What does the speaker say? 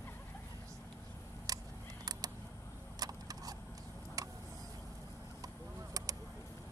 (no speech)